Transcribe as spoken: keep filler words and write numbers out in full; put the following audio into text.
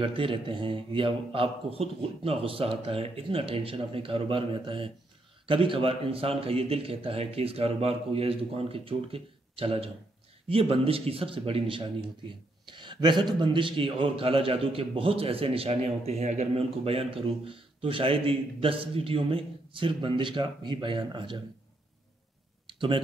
झगड़ते रहते हैं या आपको ख़ुद इतना गुस्सा आता है, इतना टेंशन अपने कारोबार में आता है, कभी कभार इंसान का ये दिल कहता है कि इस कारोबार को या इस दुकान के छोड़ के चला जाऊं। ये बंदिश की सबसे बड़ी निशानी होती है। वैसे तो बंदिश की और काला जादू के बहुत ऐसे निशानियाँ होते हैं, अगर मैं उनको बयान करूँ तो शायद ही दस वीडियो में सिर्फ बंदिश का ही बयान आ जाए। तो मैं।